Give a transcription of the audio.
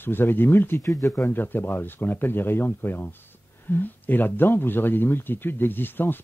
Vous avez des multitudes de colonnes vertébrales, ce qu'on appelle des rayons de cohérence. Et là-dedans, vous aurez des multitudes d'existences.